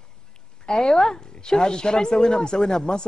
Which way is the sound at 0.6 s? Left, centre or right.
Left.